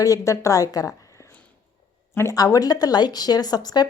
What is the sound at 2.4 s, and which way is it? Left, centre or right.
Speech, left.